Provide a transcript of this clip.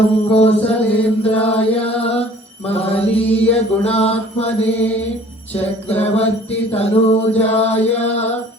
కోసలేంద్రాయ మహనీయ గుణాత్మనే చక్రవర్తి తనూజాయ.